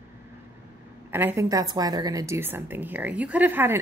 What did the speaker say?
And I think that's why they're going to do something here. You could have had an